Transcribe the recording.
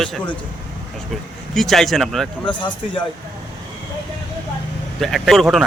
করেছে। করেছে। কি চাইছেন আপনারা? আমরা শাস্তি যাই। তো একটা ঘটনা।